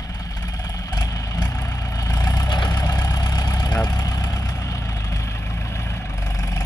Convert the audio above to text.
ครับ